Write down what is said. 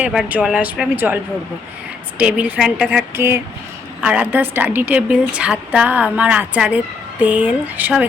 এবার জল আসবে, আমি জল ভরবো। টেবিল ফ্যানটা থাকে, আরাধ্যা স্টাডি টেবিল, ছাতা, আমার আচারের তেল সব।